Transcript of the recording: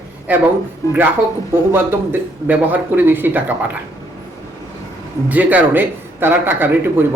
এবং গ্রাহক বহু মাধ্যম ব্যবহার করে বেশি টাকা পাঠায়, যে কারণে তারা টাকার রেটে পরিবর্তন।